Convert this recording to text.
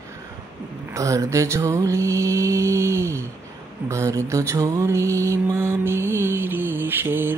भर दे झोली, भर दो झोली माँ मेरी।